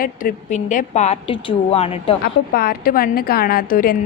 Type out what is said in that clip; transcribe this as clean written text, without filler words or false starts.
ട്രിപ്പിന്റെ part 2 ആണ് കേട്ടോ. അപ്പോൾ പാർട്ട് 1 കാണാത്തവർ.